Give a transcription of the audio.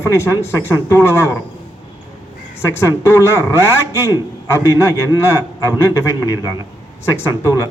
Definition section 2ல தான் வரும். Section 2ல racking அப்படின்னா என்ன அப்படின்னு டிஃபைன் பண்ணியிருக்காங்க செக்ஷன் 2ல.